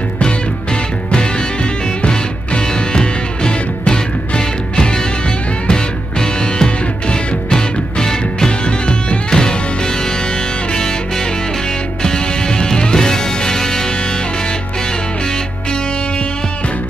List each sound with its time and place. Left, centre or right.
1.1 s music: left
8.6 s music: left
9.3 s music: left